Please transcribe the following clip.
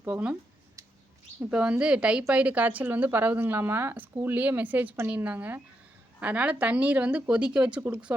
போகணும். இப்போ வந்து டைபாய்டு காய்ச்சல் வந்து பரவுதுங்களாமா, ஸ்கூல்லேயே மெசேஜ் பண்ணியிருந்தாங்க. அதனால் தண்ணீர் வந்து கொதிக்க வச்சு கொடுக்க.